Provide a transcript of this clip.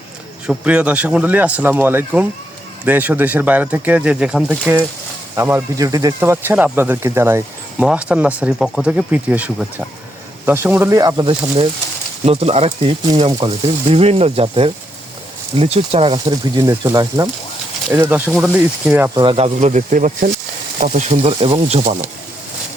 সুপ্রিয় দর্শক মণ্ডলী, আসসালামু আলাইকুম। দেশ ও দেশের বাইরে থেকে যে যেখান থেকে আমার ভিডিওটি দেখতে পাচ্ছেন, আপনাদেরকে জানাই মহাস্থান নার্সারির পক্ষ থেকে প্রীতি ও শুভেচ্ছা। দর্শক মণ্ডলী, আপনাদের সামনে নতুন আরেকটি প্রিমিয়াম কোয়ালিটির বিভিন্ন জাতের লিচুর চারা গাছের ভিডিও নিয়ে চলে আসলাম। এই যে দর্শক মণ্ডলী, স্ক্রিনে আপনারা গাছগুলো দেখতেই পাচ্ছেন কত সুন্দর এবং ঝোপালো।